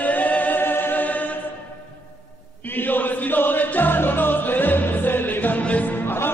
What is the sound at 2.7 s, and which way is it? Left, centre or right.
Music, left.